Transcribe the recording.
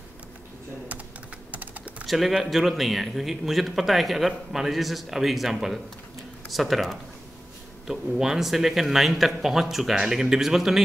तो चलेगा, जरूरत नहीं है, क्योंकि मुझे तो पता है कि अगर मान लीजिए अभी एग्जांपल 17, तो 1 से लेकर 9 तक पहुंच चुका है, लेकिन डिविजिबल तो नहीं।